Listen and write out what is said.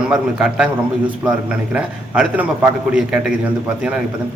Mark உங்களுக்கு கட்டாயம் ரொம்ப யூஸ்ஃபுல்லாக இருக்கும்னு நினைக்கிறேன். அடுத்து நம்ம பார்க்கக்கூடிய கேட்டகரி வந்து பார்த்தீங்கன்னா.